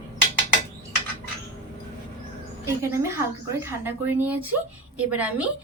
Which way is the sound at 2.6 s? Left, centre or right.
Centre.